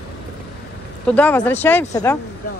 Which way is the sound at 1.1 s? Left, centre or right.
Centre.